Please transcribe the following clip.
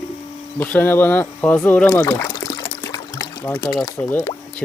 Bu sene bana fazla uğramadı mantar hastalığı.